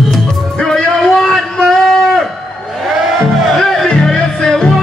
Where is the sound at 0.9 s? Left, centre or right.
Centre.